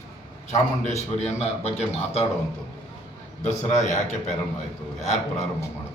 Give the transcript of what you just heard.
ಚಾಮುಂಡೇಶ್ವರಿಯನ್ನು ಬಗ್ಗೆ ಮಾತಾಡುವಂಥದ್ದು. ದಸರಾ ಯಾಕೆ ಪ್ರಾರಂಭ ಆಯಿತು, ಯಾರು ಪ್ರಾರಂಭ ಮಾಡಿದ್ರು?